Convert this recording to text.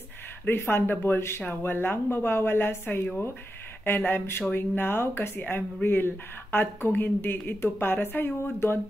Refundable siya. Walang mawawala sa'yo. And I'm showing now kasi I'm real. At kung hindi ito para sa'yo, don't